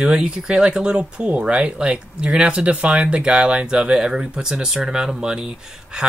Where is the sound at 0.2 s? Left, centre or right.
Centre.